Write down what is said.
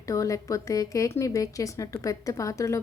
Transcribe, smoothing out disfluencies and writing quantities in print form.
లేకపోతే కేక్ని బేక్ చేసినట్టు పెద్ద పాత్రలో.